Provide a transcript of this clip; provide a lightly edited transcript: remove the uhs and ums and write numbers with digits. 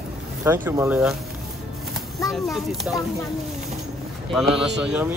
Thank you, Malia. Put it down here. Banana so yummy.